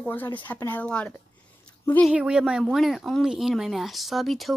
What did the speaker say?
Wars, I just happen to have a lot of it. Moving here, we have my one and only anime mask, Sabito